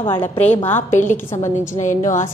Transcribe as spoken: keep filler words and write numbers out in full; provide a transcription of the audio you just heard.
వాళ్ళ ప్రేమ, పెళ్లికి సంబంధించిన ఎన్నో ఆశ.